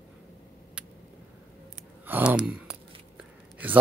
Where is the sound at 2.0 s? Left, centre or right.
Centre.